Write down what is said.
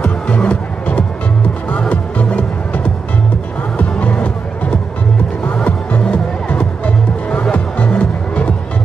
(no speech)